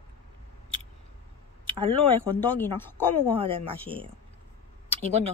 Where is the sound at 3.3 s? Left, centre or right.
Centre.